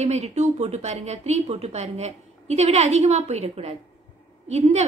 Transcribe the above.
அதே மாதிரி 2 போட்டு பாருங்க, 3 போட்டு பாருங்க. இதை விட அதிகமாக போயிடக்கூடாது. இந்த